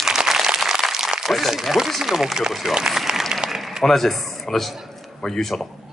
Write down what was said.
ご自身の目標としては？同じです。同じ。もう優勝と。